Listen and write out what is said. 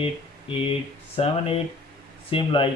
8 8 7 8, same like.